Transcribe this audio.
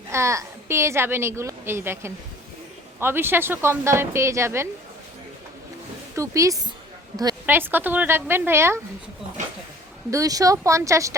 পেয়ে যাবেন এগুলো। এই দেখেন, অবিশ্বাস্য কম দামে পেয়ে যাবেন two piece. Price কত করে রাখবেন ভাইয়া? 250।